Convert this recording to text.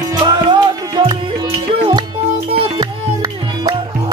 बारात चली। क्यों बाबा तेरी? बारात।